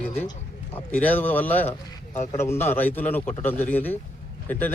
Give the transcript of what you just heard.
జరిగింది. ఆ ఫిర్యాదు వల్ల అక్కడ ఉన్న రైతులను కొట్టడం జరిగింది. వెంటనే.